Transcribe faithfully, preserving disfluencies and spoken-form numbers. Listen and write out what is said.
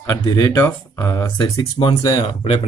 At the rate of, சரி, six பாண்ட்ஸில் apply.